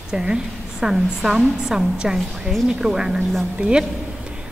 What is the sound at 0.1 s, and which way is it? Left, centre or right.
A woman's voice, centre.